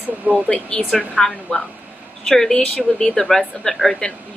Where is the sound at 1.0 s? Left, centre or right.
Left.